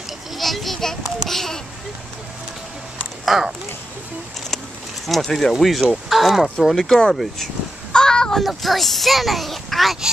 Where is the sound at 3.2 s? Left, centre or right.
Centre.